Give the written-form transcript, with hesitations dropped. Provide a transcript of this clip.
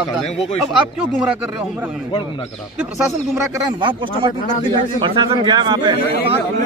वो कोई अब आप क्यों गुमराह कर रहे हो हमको? कौन गुमराह कर रहा है? प्रशासन गुमराह कर रहा है, वहाँ पोस्टमार्टम करके प्रशासन गया वहाँ पे।